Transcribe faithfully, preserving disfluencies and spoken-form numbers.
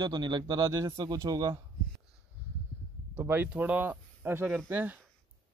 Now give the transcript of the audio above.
तो नहीं लगता राजेश इससे कुछ होगा। तो भाई थोड़ा ऐसा करते हैं।